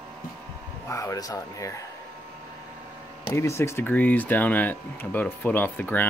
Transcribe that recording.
Wow, it is hot in here. 86 degrees down at about a foot off the ground.